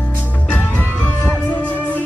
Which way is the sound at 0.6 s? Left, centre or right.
Left.